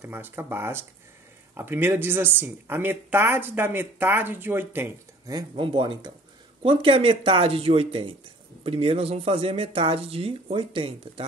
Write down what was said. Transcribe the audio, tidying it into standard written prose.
Matemática básica. A primeira diz assim, a metade da metade de 80, né? Vamos embora então. Quanto que é a metade de 80? Primeiro nós vamos fazer a metade de 80, tá?